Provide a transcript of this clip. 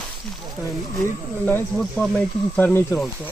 And we nice wood for making furniture also.